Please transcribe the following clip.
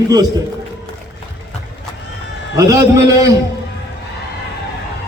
ನಿಮಗೂ ಅಷ್ಟೇ. ಅದಾದ್ಮೇಲೆ.